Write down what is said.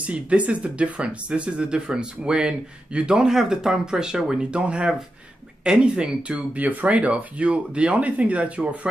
See, this is the difference. This is the difference. When you don't have the time pressure, when you don't have anything to be afraid of, the only thing that you're afraid